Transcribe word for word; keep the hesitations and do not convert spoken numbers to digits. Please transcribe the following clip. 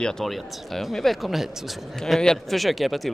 Miljötorget. Ja, de är välkomna hit så, så kan jag hjälp, försöka hjälpa till.